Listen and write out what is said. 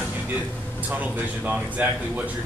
You get tunnel vision on exactly what you're